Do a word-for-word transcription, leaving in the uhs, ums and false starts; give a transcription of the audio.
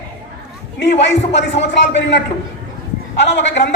నీ వయసు పది సంవత్సరాలు పెరిగినట్లు. అలా ఒక గ్రంథ.